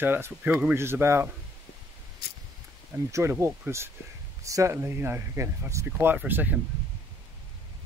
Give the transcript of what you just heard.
That's what pilgrimage is about. And enjoy the walk, because certainly, you know, again, if I just be quiet for a second.